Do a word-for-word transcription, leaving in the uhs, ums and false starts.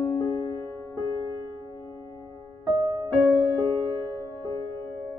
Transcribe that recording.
(no speech)